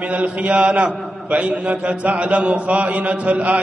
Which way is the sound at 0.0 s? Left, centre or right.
Right.